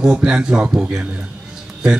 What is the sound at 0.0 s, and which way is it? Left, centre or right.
A man's voice, centre.